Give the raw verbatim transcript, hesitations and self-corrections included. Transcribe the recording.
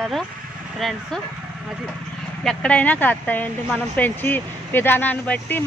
Friends. అది ఎక్కడైనా కాస్తాయండి, మనం పెంచి విధానాన్ని బట్టి.